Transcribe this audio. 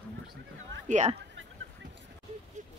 Or something? Yeah.